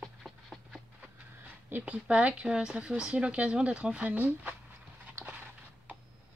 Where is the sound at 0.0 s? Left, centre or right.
Centre.